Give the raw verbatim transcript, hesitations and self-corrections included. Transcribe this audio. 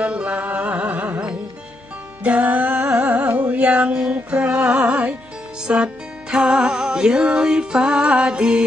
ลาย ดาวยังพรายศรัทธาเย้ยฟ้าดิ